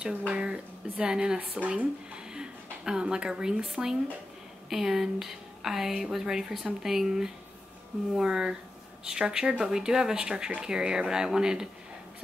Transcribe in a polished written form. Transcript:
To wear Zen in a sling, like a ring sling, and I was ready for something more structured, but we do have a structured carrier, but I wanted